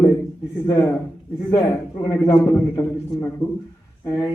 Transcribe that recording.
Like this is the proven example అన్నట్టు అనిపిస్తుంది నాకు. అండ్.